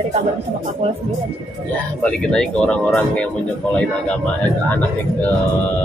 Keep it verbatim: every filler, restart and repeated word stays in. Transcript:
Dikabarin sama Kapolres sendiri? Ya, balikin lagi ke orang-orang yang menyekolahin agama, eh, ke anaknya ke.